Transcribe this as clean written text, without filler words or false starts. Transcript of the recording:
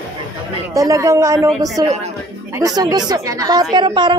Talagang ano, gusto, pero parang